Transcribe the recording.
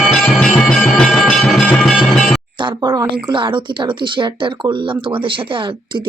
তারপর অনেকগুলো আরতি টারতি শেয়ার টেয়ার করলাম তোমাদের সাথে। আরতি।